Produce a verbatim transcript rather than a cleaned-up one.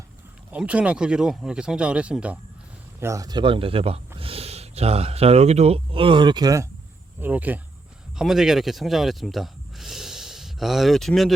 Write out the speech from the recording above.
엄청난 크기로 이렇게 성장을 했습니다. 야, 대박입니다, 대박. 자, 자 여기도 어, 이렇게 이렇게 하모데기가 이렇게 성장을 했습니다. 아, 여기 뒷면도.